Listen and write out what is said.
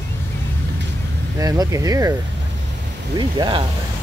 And look at here, we got